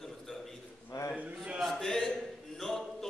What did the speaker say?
De nuestra vida. Usted no